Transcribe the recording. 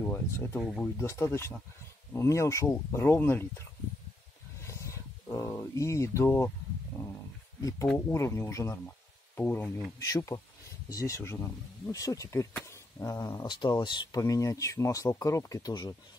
Этого будет достаточно. У меня ушел ровно литр. И по уровню уже нормально. По уровню щупа здесь уже нормально. Ну все, теперь осталось поменять масло в коробке тоже.